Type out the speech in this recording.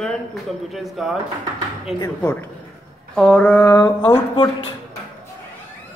To computer is called input. Input और output.